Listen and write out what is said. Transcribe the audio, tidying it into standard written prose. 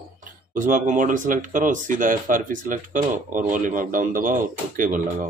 उसमें आपको model select करो, सीधा FRP select करो और volume up down दबाओ और केबल लगाओ।